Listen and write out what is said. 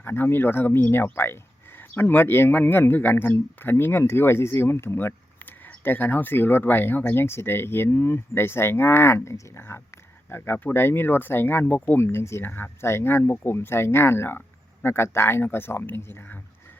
คันเฮามีรถเฮาก็มีแนวไป มันหมดเองมัน เงินคือกัน คันมีเงินถือไว้ซื่อๆ มันก็หมด แต่คันเฮาซื้อรถไว้ เฮาก็ยังสิได้เห็น ได้ใช้งานจั่งซี้นะครับ แล้วก็ผู้ใดมีรถใช้งานบ่คุ้มจั่งซี้นะครับ ใช้งานบ่คุ้ม ใช้งานแล้วมันก็ตาย มันก็ซ่อมจั่งซี้นะครับ